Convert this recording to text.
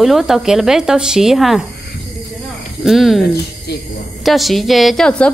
Lub tau kev los peb tau siv ha. Coj siv ces coj txawb.